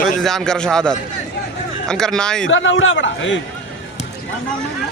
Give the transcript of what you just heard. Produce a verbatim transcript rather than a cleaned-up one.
ওই যে আনকার শাহাদাত, আনকার নাই।